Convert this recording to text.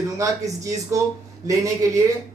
दूंगा किसी चीज को लेने के लिए।